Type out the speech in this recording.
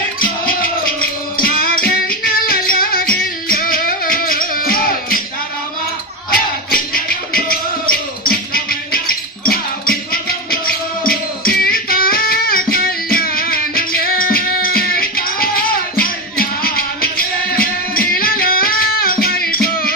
ఆ వెన్నెలలో గిల్లు. సీతా కళ్యాణమే. నీలలో.